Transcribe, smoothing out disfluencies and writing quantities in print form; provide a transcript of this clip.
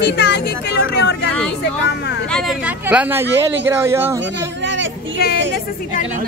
Necesita alguien que lo reorganice, cama. La verdad que La Nayeli, creo yo. Que él necesita alguien.